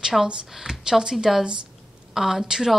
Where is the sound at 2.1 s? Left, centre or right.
Centre.